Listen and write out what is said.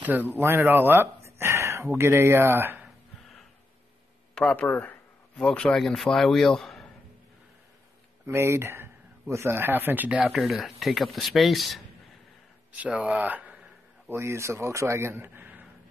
To line it all up, we'll get a proper Volkswagen flywheel made with a half-inch adapter to take up the space. So we'll use the Volkswagen.